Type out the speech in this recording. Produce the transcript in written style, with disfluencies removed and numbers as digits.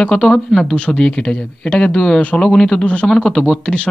কত হবে না 200 দিয়ে কেটে যাবে। এটাকে 16 গুণিত 200 সমান কত? 3200।